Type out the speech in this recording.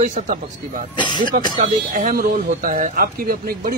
सत्ता पक्ष की बात, विपक्ष का भी एक अहम रोल होता है, आपकी भी अपनी एक बड़ी।